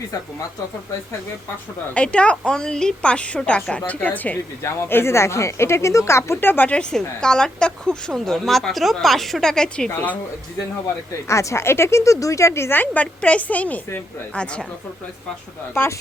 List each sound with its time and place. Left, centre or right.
1.9 s speech: centre
4.6 s speech: left
6.7 s speech: centre
11.3 s speech: left; by 14.7 s centre
15.7 s speech: left